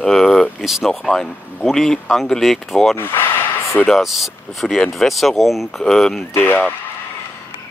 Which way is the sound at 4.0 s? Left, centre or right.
Centre.